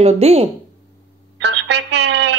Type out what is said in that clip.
Εθελοντή; Στο σπίτι.